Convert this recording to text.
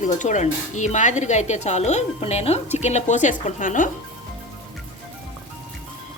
ఇదిగో చూడండి, ఈ మాదిరిగా అయితే చాలు. ఇప్పుడు నేను చికెన్లో పోసేసుకుంటున్నాను.